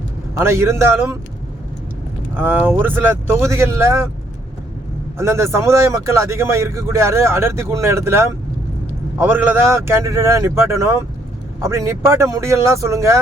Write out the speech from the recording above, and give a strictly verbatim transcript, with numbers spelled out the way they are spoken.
ஆனால் இருந்தாலும் ஒரு சில தொகுதிகளில் அந்தந்த சமுதாய மக்கள் அதிகமாக இருக்கக்கூடிய அரு அடர்த்தி கூடின இடத்துல அவர்களை தான் கேண்டிடேட்டாக நிப்பாட்டணும். அப்படி நிப்பாட்ட முடியலன்னா சொல்லுங்கள்.